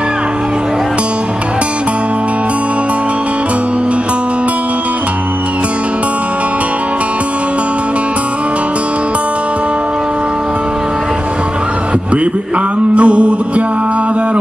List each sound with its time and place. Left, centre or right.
12.9 s music: right